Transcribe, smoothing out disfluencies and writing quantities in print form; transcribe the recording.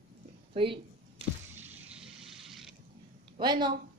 Fail. Bueno.